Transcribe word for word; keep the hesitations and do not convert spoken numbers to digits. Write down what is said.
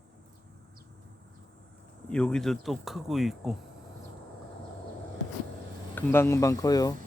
여기도 또 크고 있고 금방금방 커요.